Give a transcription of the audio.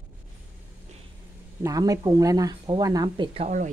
น้ำไม่ปรุงแล้วนะ เพราะว่าน้ำเป็ดเขาอร่อย